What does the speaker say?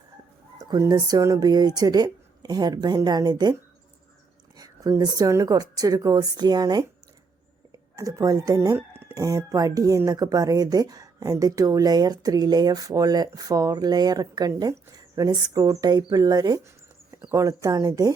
Kundan stone ഉപയോഗിച്ചൊരു hair ബാൻഡാണിത്. Kundan സ്റ്റോണിന് കുറച്ചൊരു കോസ്റ്റ്ലിയാണ്. അതുപോലെ തന്നെ പടി എന്നൊക്കെ പറയുന്നത് ഇത് 2 layer, 3 layer, 4 layer ഒക്കെ ഉണ്ട്. പിന്നെ സ്ക്രൂ ടൈപ്പുള്ളൊരു കൊളുത്താണിത്.